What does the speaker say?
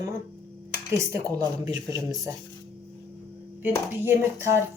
Destek olalım birbirimize. Ben bir yemek tarifi.